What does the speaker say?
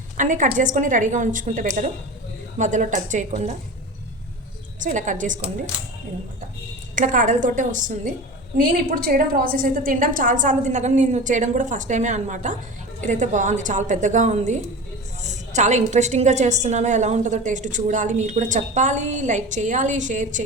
అన్నీ కట్ చేసుకొని రెడీగా ఉంచుకుంటే బెటరు, మధ్యలో టచ్ చేయకుండా. సో ఇలా కట్ చేసుకోండి ఇదనమాట. ఇట్లా కాడలతోటే వస్తుంది. నేను ఇప్పుడు చేయడం ప్రాసెస్ అయితే తినడం చాలాసార్లు తిన్నా కానీ నేను చేయడం కూడా ఫస్ట్ టైమే అనమాట. ఇదైతే బాగుంది, చాలా పెద్దగా ఉంది, చాలా ఇంట్రెస్టింగ్గా చేస్తున్నాను. ఎలా ఉంటుందో టేస్ట్ చూడాలి, మీరు కూడా చెప్పాలి, లైక్ చేయాలి, షేర్ చేయాలి.